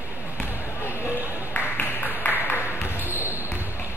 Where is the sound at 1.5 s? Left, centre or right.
Left.